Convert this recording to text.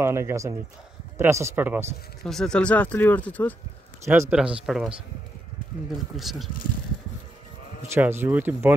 پانے گژھان ییٚتہِ۔ پرٛٮ۪سَس پٮ۪ٹھ وَسان۔ تَل سا، تَل سا، اَتھ تُل یورٕ تہِ تھوٚد۔ کیٛاہ حظ پرٛٮ۪سَس پٮ۪ٹھ وَسان؟ بِلکُل سر۔ وٕچھ حظ، یوٗت یہِ بۄن۔